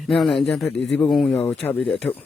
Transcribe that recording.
မင်းအောင်လှိုင် အကြမ်းဖက်တွေ ဇီးဘုတ်ကုန်းရွာကို ချပေးတဲ့အထုပ်။